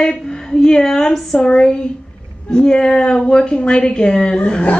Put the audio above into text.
Yeah, I'm sorry. Yeah, working late again.